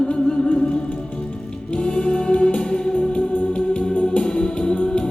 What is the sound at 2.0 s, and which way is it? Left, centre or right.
Music, left.